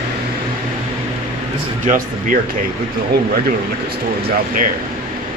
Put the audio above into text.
This is just the beer cave, but the whole regular liquor store is out there.